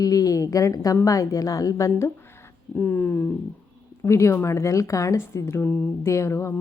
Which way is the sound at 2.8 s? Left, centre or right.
Left.